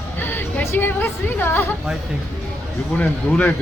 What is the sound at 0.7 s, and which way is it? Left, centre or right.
Speech, left.